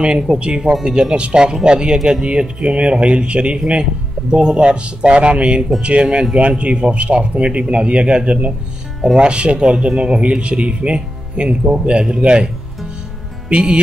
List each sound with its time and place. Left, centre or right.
0.0 s speech: right
0.8 s speech: centre
1.1 s speech: right
13.5 s speech: right